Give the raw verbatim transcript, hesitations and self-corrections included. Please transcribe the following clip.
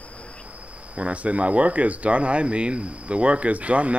When I say my work is done, I mean the work is done.